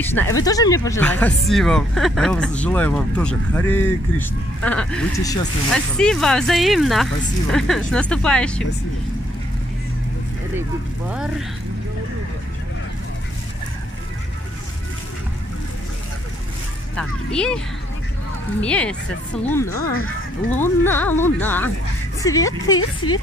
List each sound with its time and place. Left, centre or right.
0.0 s speech: centre
11.1 s speech: centre
16.9 s speech: centre
18.6 s a woman's voice: centre
19.8 s speech: left
20.5 s a woman's voice: centre